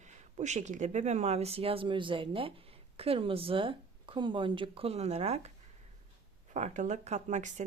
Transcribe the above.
Bu şekilde bebe mavisi yazma üzerine kırmızı kum boncuk kullanarak farklılık katmak istedim.